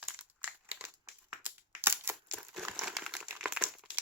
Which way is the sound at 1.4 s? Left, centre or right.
Right.